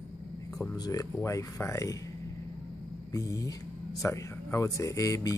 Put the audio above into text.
It comes with Wi-Fi B, sorry, I would say A, B,